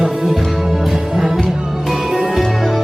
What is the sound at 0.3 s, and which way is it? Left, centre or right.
Music, centre.